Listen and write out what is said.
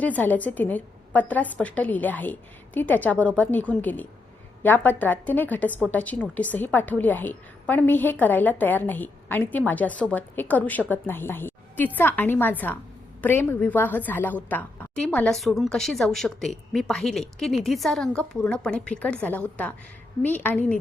झाल्याचे तिने पत्रात स्पष्ट लिहिले आहे. ती त्याच्याबरोबर निघून गेली. या पत्रात तिने घटस्फोटाची नोटीसही पाठवली आहे. पण मी हे करायला तयार नाही आणि ती माझ्यासोबत हे करू शकत नाही. तिचा आणि माझा प्रेमविवाह झाला होता. ती मला सोडून कशी जाऊ शकते? मी पाहिले की निधीचा रंग पूर्णपणे फिकट झाला होता. मी आणि